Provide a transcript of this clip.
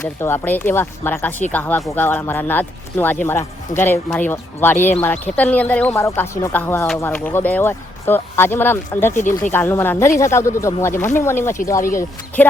તો આપણે એવા મારા કાશી કાહવા ગોગાવાળા મારા નાથનું આજે મારા ઘરે, મારી વાડીએ, મારા ખેતરની અંદર એવો મારો કાશીનો કાહવાવાળો મારો ગોગો બે હોય, તો આજે મને અંદરથી દિલથી કાલનું મને અંદરથી સતાવતું હતું, તો હું આજે મોર્નિંગમાં સીધો આવી ગયો. ખેરા.